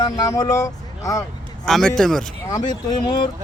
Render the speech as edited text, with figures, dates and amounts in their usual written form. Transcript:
নাম হলো আমির তৈমুর। আমির তৈমুর।